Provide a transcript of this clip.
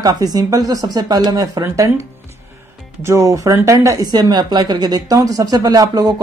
काफी सिंपल है। तो सबसे पहले मैं फ्रंट एंड है इसे मैं अप्लाई करके देखता हूं। तो सबसे पहले आप लोगों को